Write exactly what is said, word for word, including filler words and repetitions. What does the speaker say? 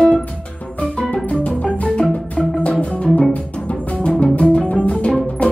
(no speech)